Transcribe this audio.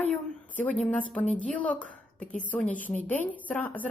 Сьогодні в нас понеділок, такий сонячний день.